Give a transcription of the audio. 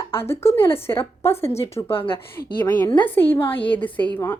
அதுக்கு மேலே சிறப்பாக செஞ்சிட்ருப்பாங்க. இவன் என்ன செய்வான், ஏது செய்வான்.